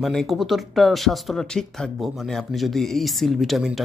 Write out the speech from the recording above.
মানে কবুতরটার স্বাস্থ্যটা ঠিক থাকবো। মানে আপনি যদি এই সিল ভিটামিনটা।